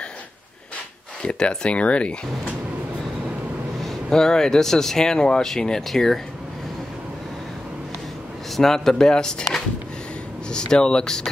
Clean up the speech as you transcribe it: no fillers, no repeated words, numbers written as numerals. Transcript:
Get that thing ready. Alright, this is hand washing it here. It's not the best. It still looks